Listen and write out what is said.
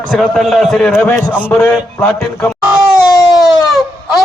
ತಂಡ ಶ್ರೀ ರಮೇಶ್ ಅಂಬುರೆ ಪ್ಲಾಟಿನ್.